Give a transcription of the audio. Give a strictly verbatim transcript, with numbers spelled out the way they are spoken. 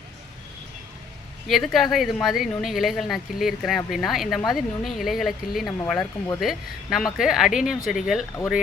எதுக்காக இது மாதிரி நுனி இலைகள் நான் கிள்ளி இருக்கிறேன் அப்படின்னா, இந்த மாதிரி நுனி இலைகளை கிள்ளி நம்ம வளர்க்கும் போது நமக்கு அடீனியம் செடிகள் ஒரு